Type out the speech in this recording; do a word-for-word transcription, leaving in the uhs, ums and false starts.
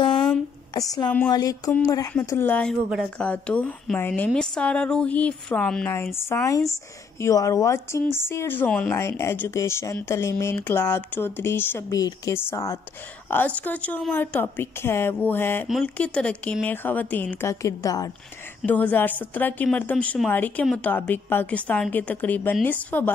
Assalamu alaikum warahmatullahi wabarakatuh. My name is Sara Ruhi from nine Science. You are watching Seeds Online Education, तलीमी इंकलाब चौधरी शबीर के साथ। आज का जो हमारा टॉपिक है, वो है मुल्क की तरक्की में ख़वातीन का किरदार। दो हज़ार सत्रह की मरदमशुमारी के मुताबिक पाकिस्तान के तकरीबन निस्फ।